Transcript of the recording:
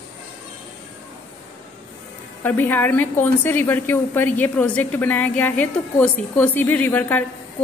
और बिहार में कौन से रिवर के ऊपर ये प्रोजेक्ट बनाया गया है? तो कोसी, कोसी भी रिवर का,